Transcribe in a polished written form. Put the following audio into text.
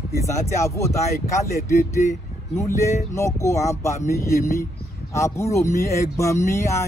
Ìsàtí àvóta ìkálẹ̀ dédé nulẹ̀ nọ́kọ àbàmì yèmí àbúrò mi, ẹ̀gbọ́n mi.